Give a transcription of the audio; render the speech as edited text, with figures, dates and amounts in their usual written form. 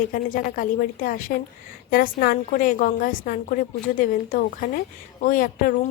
এখানে যারা কালীবাড়িতে আসেন, যারা স্নান করে গঙ্গায় স্নান করে পুজো দেবেন, তো ওখানে ওই একটা রুম।